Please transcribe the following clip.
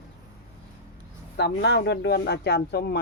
ตำลาวด่วนๆ อาจารย์สมหม